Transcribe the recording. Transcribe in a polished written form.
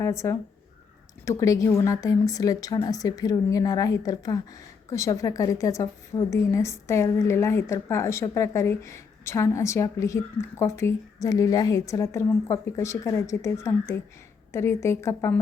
तुकडे घेऊन आता हे मिक्सरला छान असे फिरवून घेणार आहे. तर पहा कशा प्रकारे त्याचा फ्रोदीनेस तयार झालेला आहे. तर पहा अशा प्रकारे छान अशी आपली ही कॉफी झालेली आहे. चला तर मग कॉफी कशी करायची ते सांगते. तर इथे कपामध्ये.